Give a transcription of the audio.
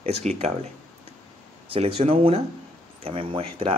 Es clicable. Selecciono una, ya me muestra.